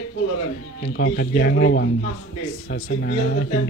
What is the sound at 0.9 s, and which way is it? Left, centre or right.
Speech, left.